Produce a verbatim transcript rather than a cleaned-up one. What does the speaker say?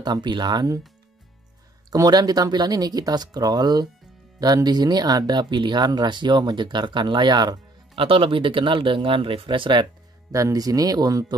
Tampilan. Kemudian di tampilan ini kita scroll dan di sini ada pilihan rasio menyegarkan layar atau lebih dikenal dengan refresh rate. Dan di sini untuk